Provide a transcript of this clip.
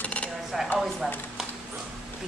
So I always loved